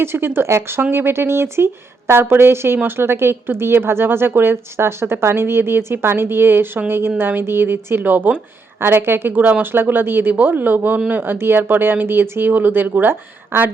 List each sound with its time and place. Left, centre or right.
0.0 s speech: right